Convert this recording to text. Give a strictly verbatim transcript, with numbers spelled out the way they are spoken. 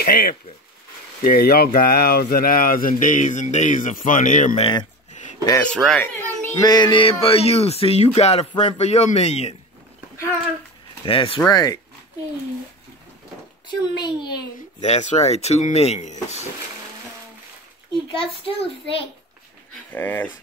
Camping. Yeah, y'all got hours and hours and days and days of fun here, man. That's right. Minion for you. See, you got a friend for your minion. Huh? That's right. Two minions. That's right. Two minions. You got two things. That's